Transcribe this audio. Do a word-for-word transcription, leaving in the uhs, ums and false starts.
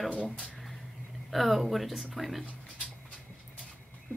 Oh, what a disappointment.